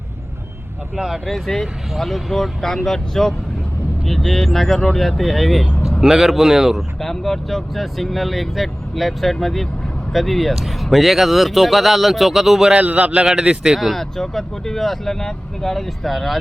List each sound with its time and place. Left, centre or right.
0.9 s a man's voice: centre
1.2 s speech: centre
7.0 s speech: centre
12.7 s a man's voice: right
13.2 s a man's voice: centre
13.7 s speech: centre